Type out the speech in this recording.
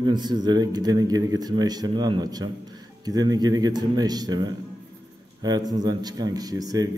Bugün sizlere gideni geri getirme işlemini anlatacağım. Gideni geri getirme işlemi hayatınızdan çıkan kişiyi sevgi